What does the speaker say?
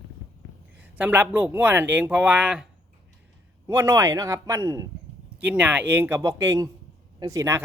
สำหรับลูกงัวนั่นเองเพราะว่า งัวน้อยเนาะครับ มัน กินหญ้าเองกับบ่เก่งจังซี่นะ